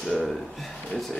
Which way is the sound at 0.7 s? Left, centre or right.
Centre.